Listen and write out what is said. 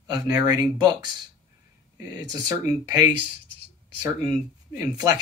of narrating books. It's a certain pace, certain inflection.